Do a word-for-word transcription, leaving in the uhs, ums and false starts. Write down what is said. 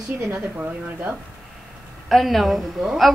See the nether portal. You wanna go? Uh, no. Wanna go? Uh,